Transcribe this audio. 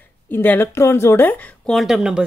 இந்த எலக்ட்ரான்ஸோட quantum numbers.